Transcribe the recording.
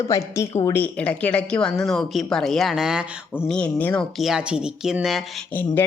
പറ്റി കൂടി ഇടയ്ക്കിടയ്ക്ക് വന്ന് നോക്കി പറയാണ്, ഉണ്ണി എന്നെ നോക്കിയാ ചിരിക്കുന്ന, എന്റെ.